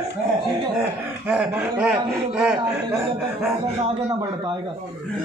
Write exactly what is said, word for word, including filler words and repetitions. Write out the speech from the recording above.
ठीक है, आगे ना बढ़ पाएगा।